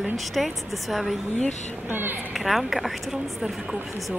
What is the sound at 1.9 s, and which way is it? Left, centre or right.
Speech, right.